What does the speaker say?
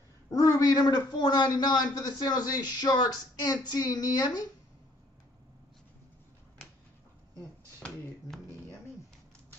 Ruby number to 499 for the San Jose Sharks, Antti Niemi. Antti Niemi.